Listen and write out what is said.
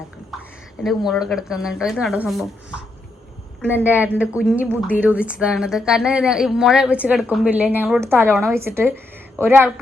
എന്റെ മോളോട് കിടക്കുന്നുണ്ടോ. ഇത് കണ്ടോ സംഭവം? ഇതെന്റെ ഏട്ടന്റെ കുഞ്ഞു ബുദ്ധിയിൽ ഉദിച്ചതാണിത്. കാരണം ഈ മുഴ വെച്ച് കിടക്കുമ്പില്ലേ, ഞങ്ങളോട് തലോണ വെച്ചിട്ട് ഒരാൾക്ക്.